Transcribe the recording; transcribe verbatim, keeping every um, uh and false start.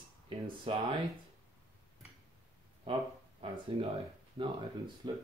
Inside, up, I think I, no, I didn't slip.